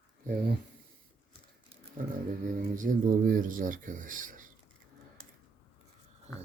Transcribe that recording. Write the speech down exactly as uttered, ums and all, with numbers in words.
Devam. Ana bedenimize doluyoruz arkadaşlar.